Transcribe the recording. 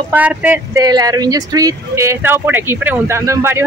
Parte de la Ring Street, he estado por aquí preguntando en varios